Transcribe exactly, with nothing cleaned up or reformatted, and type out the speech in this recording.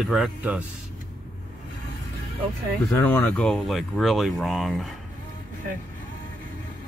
Direct us. Okay. Because I don't want to go like really wrong. Okay.